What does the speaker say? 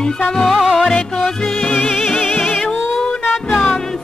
Amore così, una danza.